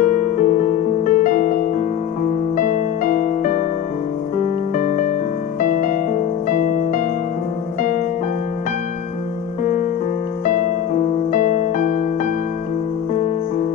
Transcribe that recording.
(no speech)